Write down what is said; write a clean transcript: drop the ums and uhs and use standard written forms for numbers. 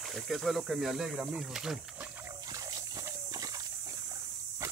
Es que eso es lo que me alegra a mí, José.